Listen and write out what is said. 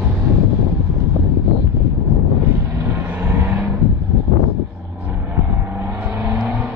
(no speech)